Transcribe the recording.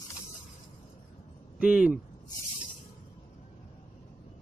3।